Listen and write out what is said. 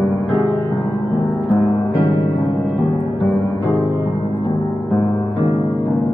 (no speech)